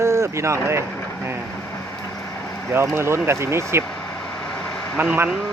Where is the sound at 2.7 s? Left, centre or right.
Right.